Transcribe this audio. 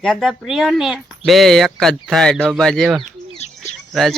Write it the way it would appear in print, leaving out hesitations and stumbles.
ગદપ રહ્યો ને. બે એક જ થાય, ડોબા જેવા. રાજ.